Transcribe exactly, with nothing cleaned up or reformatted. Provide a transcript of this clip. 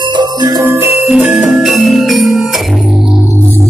(no speech)